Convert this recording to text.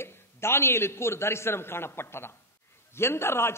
தானியேலுக்கு ஒரு தரிசனம் காணப்பட்டதாம். எந்த ராஜா?